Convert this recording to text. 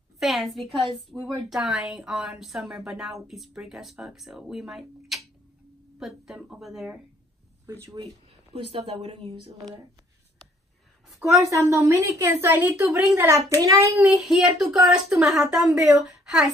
Fans, because we were dying on summer, but now it's brick as fuck, so we might put them over there, which we put stuff that we don't use over there. Of course, I'm Dominican, so I need to bring the Latina in me here to college to Manhattanville High.